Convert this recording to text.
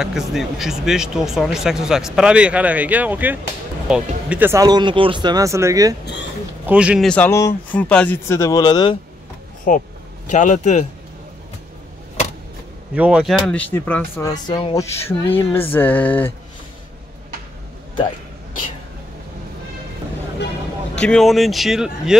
8 305 93 88. Пробег qanaqa ekan, aka? Hop, bitta salonni ko'rsataman sizlarga. Кожаный salon, full pozitsiyada bo'ladi. Xo'p, kaliti yo'q ekan, лишний пространство ochmaymiz. Так. 2010-yil.